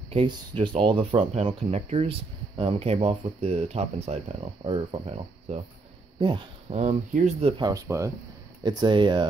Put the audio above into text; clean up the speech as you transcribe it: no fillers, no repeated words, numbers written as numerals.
Case, just all the front panel connectors came off with the top and side panel, or front panel. So yeah, here's the power supply. It's a